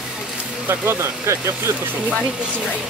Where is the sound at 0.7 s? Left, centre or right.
Right.